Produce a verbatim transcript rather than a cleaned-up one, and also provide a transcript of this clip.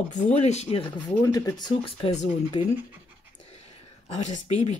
Obwohl ich ihre gewohnte Bezugsperson bin. Aber das Baby